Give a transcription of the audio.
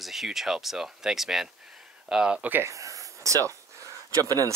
Was a huge help, so thanks, man. Okay, so jumping in the